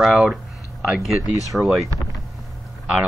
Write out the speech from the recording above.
Crowd. I get these for like, I